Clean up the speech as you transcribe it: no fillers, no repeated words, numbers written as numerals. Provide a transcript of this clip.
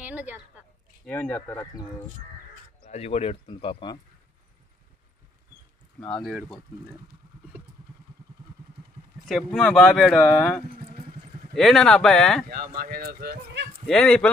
నేను చేస్తా. ఏమని చేస్తారు రచ్చ నువ్వు? రాజు కూడా ఏడుతుంది పాపం, నాకు ఏడిపోతుంది. చెప్పు మా బాబేడు ఏంటన్నా అబ్బాయి ఏంది?